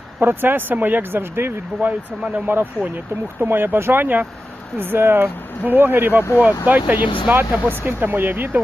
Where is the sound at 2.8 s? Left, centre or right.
Left.